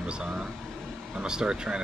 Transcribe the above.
Amazon. I'm gonna start trying